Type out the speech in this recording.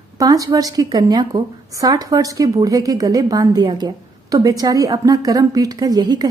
5 वर्ष की कन्या को 60 वर्ष के बूढ़े के गले बांध दिया गया तो बेचारी अपना करम पीट कर यही।